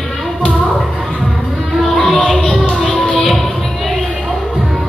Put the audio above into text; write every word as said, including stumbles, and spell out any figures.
Mai mốt.